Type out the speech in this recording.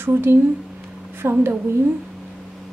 Protruding from the wing.